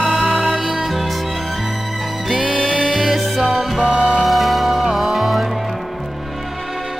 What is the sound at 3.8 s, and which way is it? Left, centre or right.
Music, right.